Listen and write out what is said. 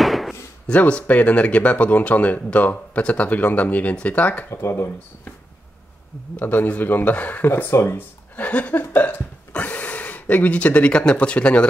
Zeus P1 RGB podłączony do PC-ta wygląda mniej więcej tak. A to Adonis. Adonis wygląda. Adonis. Jak widzicie, delikatne podświetlenie od